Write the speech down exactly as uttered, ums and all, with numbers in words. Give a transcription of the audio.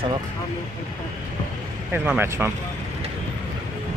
Ez már meccs van.